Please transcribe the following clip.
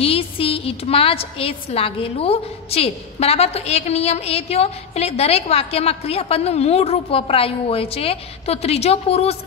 હી, શી, ઇટમાં જ એસ લાગેલું છે, બરાબર? તો એક નિયમ એ થયો, એટલે દરેક વાક્યમાં ક્રિયાપદનું મૂળ રૂપ વપરાયું હોય છે. તો ત્રીજો પુરુષ.